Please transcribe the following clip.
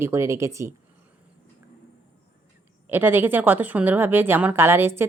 করে রেখেছি। এটা দেখেছেন কত সুন্দরভাবে যেমন কালার এসছে।